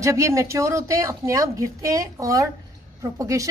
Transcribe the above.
जब ये मैच्योर होते हैं अपने आप गिरते हैं और प्रोपोगेशन।